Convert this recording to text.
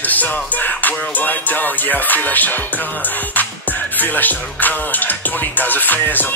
The song, worldwide dog, yeah, I feel like Shah Rukh Khan. Feel like Shah Rukh Khan. 20,000 fans on.